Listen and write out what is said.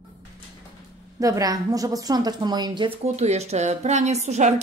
Dobra, muszę posprzątać po moim dziecku. Tu jeszcze pranie z suszarki.